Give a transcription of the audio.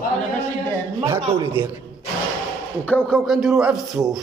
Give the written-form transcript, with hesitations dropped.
هاكا وليدي هاك. وكاوكاو كنديروها في السفوف.